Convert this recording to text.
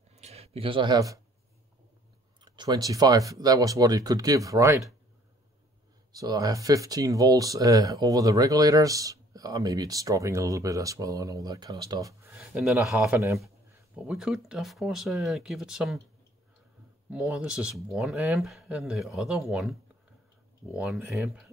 Because I have 25, that was what it could give, right? So I have 15 volts over the regulators. Maybe it's dropping a little bit as well and all that kind of stuff. And then a half an amp. But we could, of course, give it some more. This is 1 amp and the other one, 1 amp.